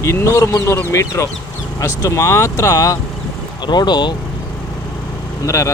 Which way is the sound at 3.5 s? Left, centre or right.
Left.